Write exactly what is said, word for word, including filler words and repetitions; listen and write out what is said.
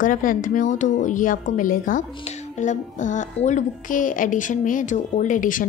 अगर आप टेंथ में हो तो ये आपको मिलेगा, मतलब ओल्ड बुक के एडिशन में, जो ओल्ड एडिशन।